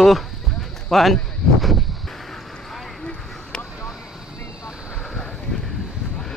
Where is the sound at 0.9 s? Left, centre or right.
Centre.